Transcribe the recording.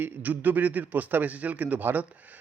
যুদ্ধবিরতির প্রস্তাব এসেছিল, কিন্তু ভারত